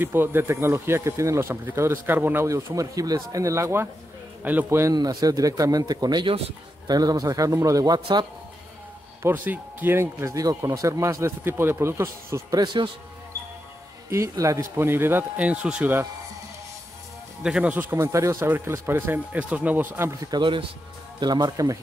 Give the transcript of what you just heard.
Tipo de tecnología que tienen los amplificadores Carbon Audio sumergibles en el agua. Ahí lo pueden hacer directamente con ellos. También les vamos a dejar el número de WhatsApp por si quieren, les digo, conocer más de este tipo de productos, sus precios y la disponibilidad en su ciudad. Déjenos sus comentarios a ver qué les parecen estos nuevos amplificadores de la marca mexicana.